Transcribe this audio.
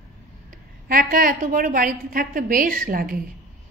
একা এত বড় বাড়িতে থাকতে বেশ লাগে।